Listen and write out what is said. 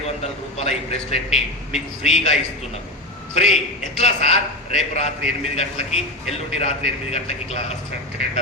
రూపాయల ఈ బ్రేస్లెట్ ని మీకు ఫ్రీగా ఇస్తున్నాము. ఫ్రీ ఎట్లా సార్? రేపు రాత్రి 8 గంటలకి, ఎల్లుండి రాత్రి 8 గంటలకి క్లాస్.